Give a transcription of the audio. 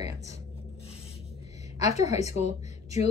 After high school, Julie